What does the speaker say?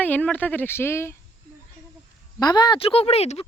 ಏನು ಮಾಡ್ತಾ ಇದ್ದೀರಿ ರಕ್ಷಿ? ಬಾಬಾ, ಹತ್ರಕ್ಕೆ ಹೋಗ್ಬಿಡ, ಎದ್ಬಿಟ್ಟು.